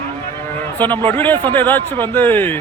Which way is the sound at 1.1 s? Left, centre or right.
Centre.